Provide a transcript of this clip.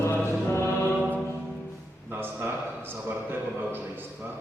Na znak zawartego małżeństwa.